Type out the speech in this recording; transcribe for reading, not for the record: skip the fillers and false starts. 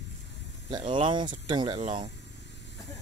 Lek long sedeng lek long.